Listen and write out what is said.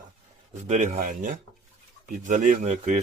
Зберігання під залізною кришкою.